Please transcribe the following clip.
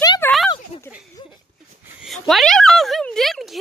Camera out! Why do you have all zoomed in,